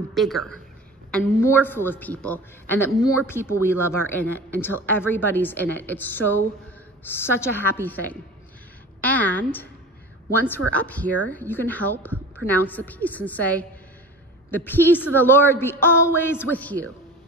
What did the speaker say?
Bigger and more full of people, and that more people we love are in it until everybody's in it. It's such a happy thing. And once we're up here, you can help pronounce the peace and say, the peace of the Lord be always with you.